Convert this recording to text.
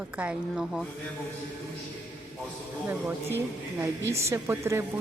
Пекельного, бо ті найбільше потребують.